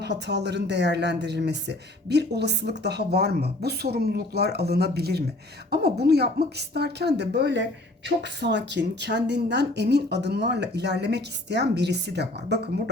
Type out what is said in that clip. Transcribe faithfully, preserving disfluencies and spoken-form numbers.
Hataların değerlendirilmesi, bir olasılık daha var mı? Bu sorumluluklar alınabilir mi? Ama bunu yapmak isterken de böyle çok sakin, kendinden emin adımlarla ilerlemek isteyen birisi de var. Bakın burada.